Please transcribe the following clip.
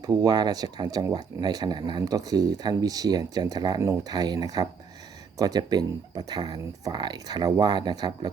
ผู้ว่าราชการจังหวัดในขณะนั้นก็คือท่านวิเชียรจันทรโนไทยนะครับ ก็จะเป็นประธานฝ่ายฆราวาสนะครับแล้ว